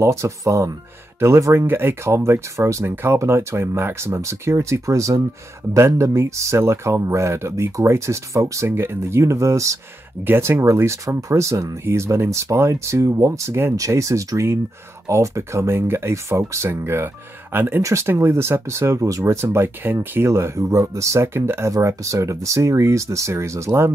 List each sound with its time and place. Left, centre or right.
0.0 s speech: right
1.7 s speech: right
2.1 s speech: right
8.6 s speech: right
10.2 s speech: right
13.5 s speech: right
13.7 s speech: right
21.8 s speech: right